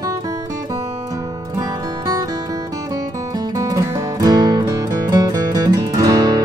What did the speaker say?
(no speech)